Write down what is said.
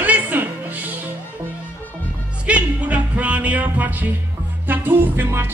Listen. Skin coulda cranny or patchy. Tattoo fi match.